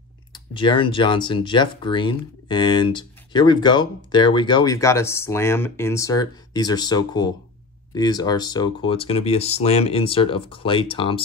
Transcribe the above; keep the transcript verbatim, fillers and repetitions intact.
Jaren Johnson, Jeff Green, and here we go. There we go. We've got a slam insert. These are so cool. These are so cool. It's gonna be a slam insert of Klay Thompson.